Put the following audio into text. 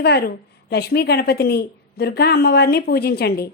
వారు లక్ష్మీ గణపతిని, దుర్గా అమ్మవారిని పూజించండి.